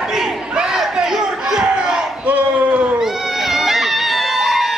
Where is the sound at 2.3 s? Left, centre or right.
Right.